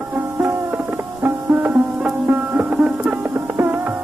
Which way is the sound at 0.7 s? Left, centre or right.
Right.